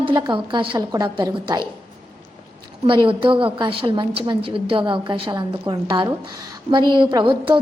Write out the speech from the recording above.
అవకాశాలు కూడా పెరుగుతాయి. మరి ఉద్యోగ అవకాశాలు, మంచి మంచి ఉద్యోగ అవకాశాలు అందుకుంటారు. మరియు ప్రభుత్వ.